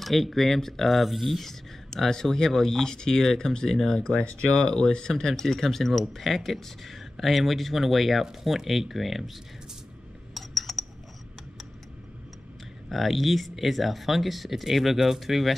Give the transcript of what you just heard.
8 grams of yeast. So we have our yeast here. It comes in a glass jar, or sometimes it comes in little packets, and we just want to weigh out 0.8 grams. Yeast is a fungus. It's able to go through.